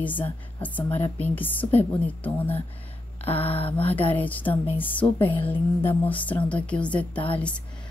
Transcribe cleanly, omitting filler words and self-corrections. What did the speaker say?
A Samara Pink super bonitona. A Margarete também super linda, mostrando aqui os detalhes.